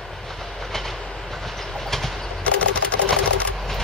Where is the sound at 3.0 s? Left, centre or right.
Centre.